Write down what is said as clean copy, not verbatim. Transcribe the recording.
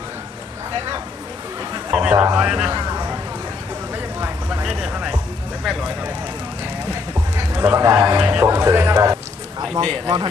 ของทาง สำนักงานส่งเสริมการ มองทาง